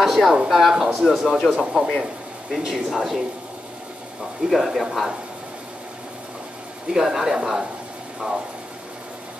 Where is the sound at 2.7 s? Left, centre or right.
Centre.